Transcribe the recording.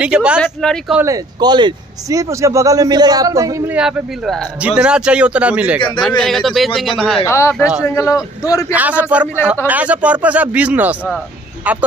के पास veterinary college. College सिर्फ उसके बगल में मिलेगा आपको। इमली यहाँ पे मिल रहा है, जितना चाहिए उतना मिलेगा। मन करेगा तो बेच देंगे बाहर। हाँ, बेच देंगे लोग। 2 रुपया as a purpose of business. आपको।